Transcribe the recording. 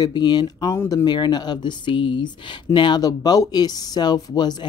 Caribbean on the Mariner of the Seas. Now, the boat itself was